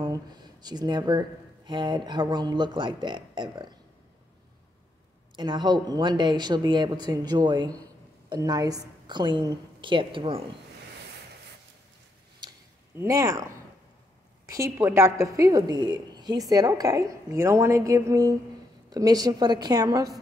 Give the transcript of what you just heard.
She's never had her room look like that ever. And I hope one day she'll be able to enjoy a nice, clean, kept room. Now, peep what Dr. Phil did. He said, okay, you don't want to give me permission for the cameras?